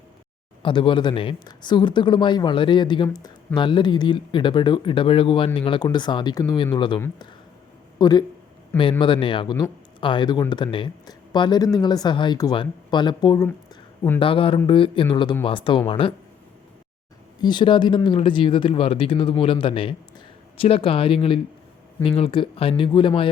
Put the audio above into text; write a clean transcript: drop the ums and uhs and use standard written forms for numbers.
അതുപോലെ തന്നെ സുഹൃത്തുക്കളുമായി വളരെയധികം നല്ല രീതിയിൽ ഇടപഴകുവാൻ നിങ്ങളെക്കൊണ്ട് സാധിക്കുന്നു എന്നുള്ളതും ഒരു മേന്മ തന്നെയാകുന്നു. ആയതുകൊണ്ട് തന്നെ പലരും നിങ്ങളെ സഹായിക്കുവാൻ പലപ്പോഴും ഉണ്ടാകാറുണ്ട് എന്നുള്ളതും വാസ്തവമാണ്. ഈശ്വരാധീനം നിങ്ങളുടെ ജീവിതത്തിൽ വർദ്ധിക്കുന്നത് മൂലം തന്നെ ചില കാര്യങ്ങളിൽ നിങ്ങൾക്ക് അനുകൂലമായ